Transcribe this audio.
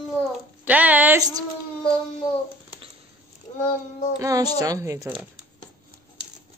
Cześć! No, ściągnij to tak.